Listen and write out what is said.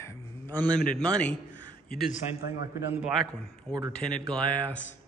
Unlimited money, you do the same thing like we done the black one. Order tinted glass.